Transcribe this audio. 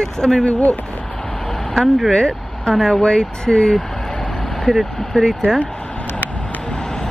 I mean, we walked under it on our way to Parrita.